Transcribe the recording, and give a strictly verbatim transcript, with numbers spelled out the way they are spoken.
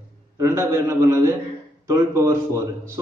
ரெண்டாவது பேர் என்ன பண்ணது? Twelve power four. So.